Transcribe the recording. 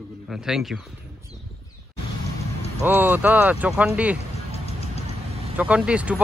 Thank you. ཨོ་ད་ཅོ་ཁན་ཌི། ཅོ་ཁན་ཌི་སྟུ་པ།